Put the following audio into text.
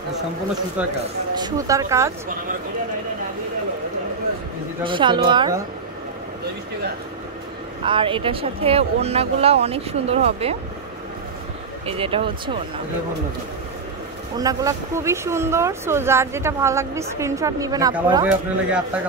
সম্পূর্ণ সুতার কাজ, সুতার কাজ, সালোয়ার। আর এটার সাথে ওড়নাগুলা অনেক সুন্দর হবে। এই যেটা হচ্ছে ওড়না, ওড়নাগুলা খুবই সুন্দর। সো যার যেটা ভালো লাগবে স্ক্রিনশট নেবেন আপনারা। আপনার লাগে 8টা।